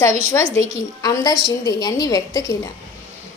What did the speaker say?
असा विश्वास देखील आमदार शिंदे यांनी व्यक्त केला.